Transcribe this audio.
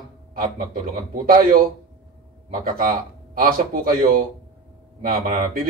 At magtulungan po tayo, makakaasa po kayo na mananatili.